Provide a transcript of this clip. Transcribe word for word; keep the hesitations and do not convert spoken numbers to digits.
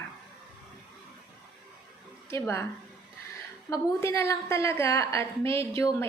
Diba? Mabuti na lang talaga at medyo may